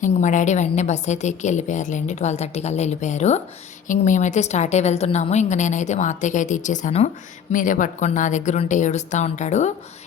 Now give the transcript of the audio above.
ఇంక మా డాడీ వెంటనే బస్ అయితే ఎక్కి వెళ్ళిపోయారులేండి. 12:30 కల్లా వెళ్ళిపోయారు. ఇంక మేమైతే స్టార్ట్ అయ్యి వెళ్తున్నాము. ఇంక నేనైతే మా అత్తయ్యకి అయితే ఇచ్చేసాను, మీరే పట్టుకుని నా దగ్గర ఉంటే ఏడుస్తూ ఉంటాడు.